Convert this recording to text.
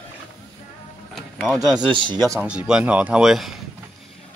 然后真的是洗要常洗，不然哦它会。